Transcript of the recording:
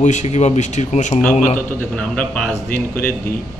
বৈশাখী বা বৃষ্টির কোনো সম্ভাবনা? আপাতত দেখুন, আমরা 5 দিন করে দিই।